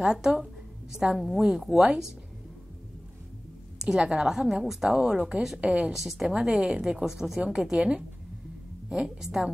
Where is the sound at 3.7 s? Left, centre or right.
Centre.